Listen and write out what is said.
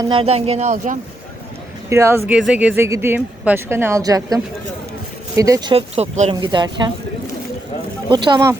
Nereden gene alacağım. Biraz geze geze gideyim. Başka ne alacaktım? Bir de çöp toplarım giderken. Bu tamam.